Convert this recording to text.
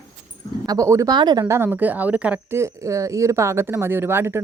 അപ്പോൾ ഒരുപാട് ഇടണ്ട, നമുക്ക് ആ ഒരു കറക്റ്റ് ഈ ഒരു പാകത്തിന് മതി. ഒരുപാട്.